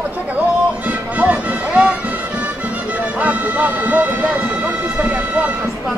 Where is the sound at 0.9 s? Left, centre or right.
Right.